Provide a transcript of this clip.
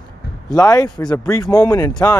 Life is a brief moment in time.